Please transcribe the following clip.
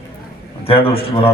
त्या दृष्टिकोनात.